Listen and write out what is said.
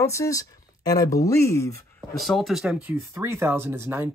Ounces, and I believe the Saltist MQ3000 is 9.